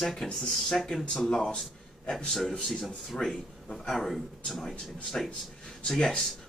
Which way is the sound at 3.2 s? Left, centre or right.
Centre.